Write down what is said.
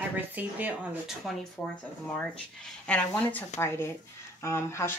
I received it on the 24th of March, and I wanted to fight it. How should